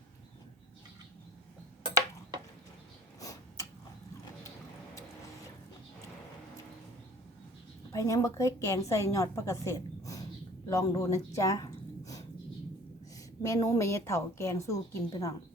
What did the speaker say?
ไปยังบ่เคยแกงใส่ยอดผักเกษตร ลองดูนะจ๊ะ เมนูแม่ยายเฒ่าแกงสู้กินพี่น้อง